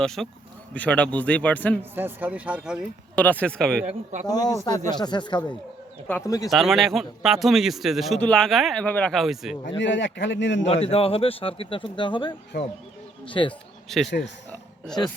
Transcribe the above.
দর্শক বিষয়টা বুঝতেই পারছেন। সেচ খাবি, সার খাবি। তোরা সেচ খাবে। এখন প্রাথমিক স্টেজে তাও চার পাঁচটা সেচ খাবে। প্রাথমিক। তার মানে এখন প্রাথমিক স্টেজে শুধু লাগায় এভাবে রাখা হয়েছে। আর একটা খালি নিরঞ্জন মাটি দেওয়া হবে, সার কীটনাশক দেওয়া হবে, সব শেষ। শেষ। শেষ। শেষ।